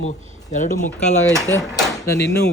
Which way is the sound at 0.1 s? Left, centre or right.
Left.